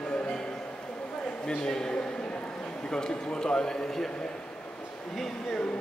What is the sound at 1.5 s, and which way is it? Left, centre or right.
A man's voice, centre.